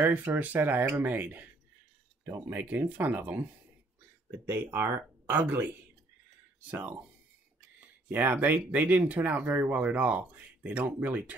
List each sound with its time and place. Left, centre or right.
0.0 s speech: right
4.5 s speech: right
6.7 s speech: right
8.1 s speech: right